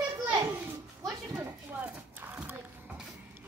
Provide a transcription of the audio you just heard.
What's your what?